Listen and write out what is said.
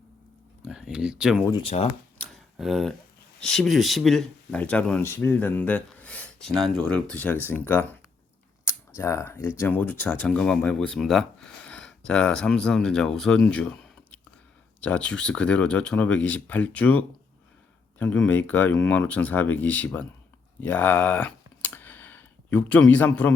1.5주차 11일 10일 날짜로는 10일 됐는데 지난주 월요일부터 시작했으니까 자, 1.5주차 점검 한번 해보겠습니다. 자, 삼성전자 우선주. 자, 주식수 그대로죠. 1528주, 평균 매입가 65,420원. 야, 6.23%